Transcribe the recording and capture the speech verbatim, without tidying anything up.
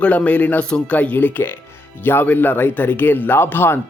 ಮೇಲಿನ ಸುಂಕ ಇಳಿಕೆ, ಯಾವೆಲ್ಲ ರೈತರಿಗೆ ಲಾಭ ಅಂತ.